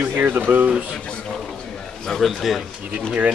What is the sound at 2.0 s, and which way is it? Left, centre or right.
Speech, centre.